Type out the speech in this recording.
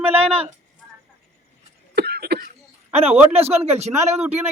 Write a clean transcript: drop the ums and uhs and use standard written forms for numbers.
MLA ఆయన? ఆయన ఓట్లు వేసుకొని గెలిచినా లేదా ఉట్టిగా?